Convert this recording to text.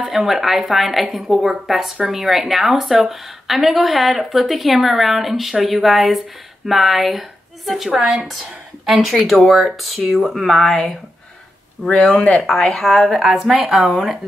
And what I find I think will work best for me right now. So I'm gonna go ahead, flip the camera around and show you guys my situation. Front entry door to my room that I have as my own.